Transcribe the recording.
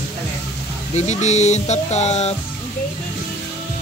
Baby Bean, tap tap. Baby.